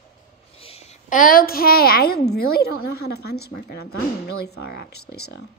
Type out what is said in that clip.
Okay, I really don't know how to find this marker, and I've gone really far actually, so.